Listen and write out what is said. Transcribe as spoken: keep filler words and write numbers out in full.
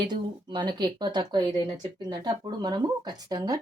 లేదు మనకి ఎక్కువ తక్కువ ఏదైనా చెప్పిందంటే అప్పుడు మనము ఖచ్చితంగా.